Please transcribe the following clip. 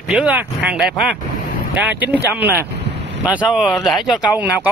Dữ ha, hàng đẹp ha. K900 nè. Mà sao để cho câu nào câu.